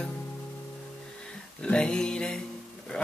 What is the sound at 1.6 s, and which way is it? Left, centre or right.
Music, centre.